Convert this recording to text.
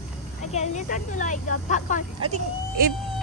I can listen to like the popcorn. I think it.